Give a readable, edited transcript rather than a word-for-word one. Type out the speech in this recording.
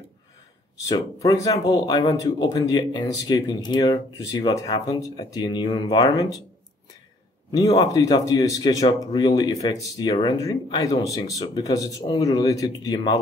So, for example, I want to open the Enscape in here to see what happened at the new environment. New update of the SketchUp really affects the rendering? I don't think so, because it's only related to the model.